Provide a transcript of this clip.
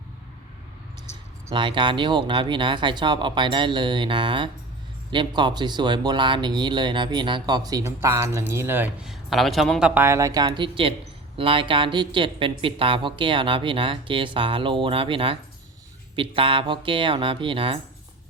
รายการที่ 6 นะพี่นะ ใครชอบเอาไปได้เลยนะ เลี่ยมกรอบสวยๆโบราณอย่างนี้เลยนะพี่นะกรอบสีน้ำตาลอย่างนี้เลยเราไปชมบ้างต่อไปรายการที่ 7 รายการที่ 7 เป็นปิดตาพ่อแก้วนะพี่นะ เกสาโลนะพี่นะ ปิดตาพ่อแก้วนะพี่นะ